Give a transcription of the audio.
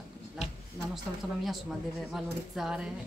La nostra autonomia, insomma, deve valorizzare.